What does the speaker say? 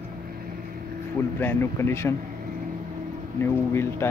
Full brand new condition, new wheel.